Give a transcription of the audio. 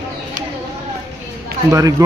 Very good.